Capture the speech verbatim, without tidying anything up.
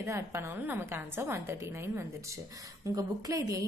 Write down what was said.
எது ஆட் பண்ணாலும் நமக்கு answer one thirty nine வந்துடுச்சு. உங்கள் புக்கில் இது.